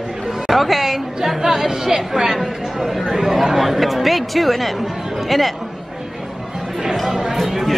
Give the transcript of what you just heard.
Okay. Check out a shipwreck. It's big too, isn't it? Isn't it? Yeah.